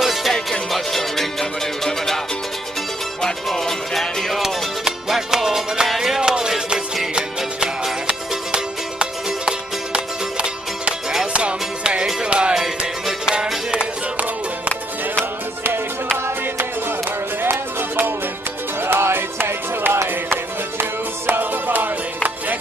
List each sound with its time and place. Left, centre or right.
0.0 s music: centre
3.4 s music: centre
4.4 s music: centre
6.2 s music: right
8.1 s music: right
11.3 s music: right
12.5 s music: centre
15.1 s music: right
17.4 s music: right
18.8 s music: right
21.3 s music: right